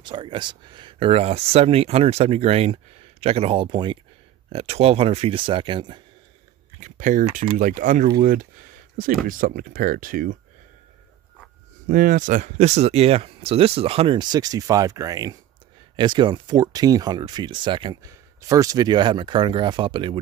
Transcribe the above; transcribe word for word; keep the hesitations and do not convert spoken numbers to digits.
Sorry guys. They're uh, seventy, hundred seventy grain Jacket of Hollow Point at twelve hundred feet a second compared to like the Underwood. Let's see if there's something to compare it to. Yeah, that's a, this is, yeah. So this is a hundred sixty-five grain. It's going fourteen hundred feet a second. First video I had my chronograph up and it would